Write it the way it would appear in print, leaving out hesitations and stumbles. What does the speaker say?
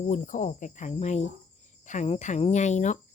วุ้นเขาออกจากถังใหม่ ถังใหญ่เนาะ